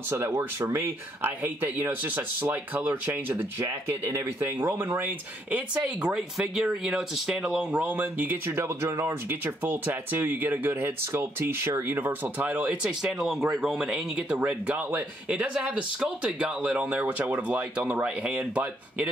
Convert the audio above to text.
So that works for me. I hate that, you know, it's just a slight color change of the jacket and everything. Roman Reigns, it's a great figure. You know, it's a standalone Roman. You get your double jointed arms, you get your full tattoo, you get a good head sculpt, t-shirt, universal title. It's a standalone great Roman, and you get the red gauntlet. It doesn't have the sculpted gauntlet on there, which I would have liked on the right hand, but it